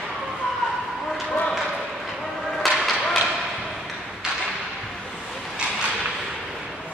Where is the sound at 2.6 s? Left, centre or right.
Centre.